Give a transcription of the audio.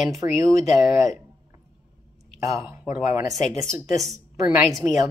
And for you, what do I want to say? This reminds me of